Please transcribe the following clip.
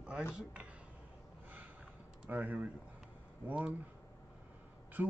Isaac. All right, here we go. 1, 2.